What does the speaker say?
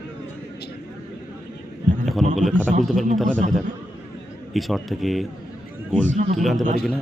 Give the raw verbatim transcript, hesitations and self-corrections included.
এখনও গোলের খাতা খুলতে পারেনি তারা। দেখা যাক এই শট থেকে গোল তুলে আনতে পারে কিনা।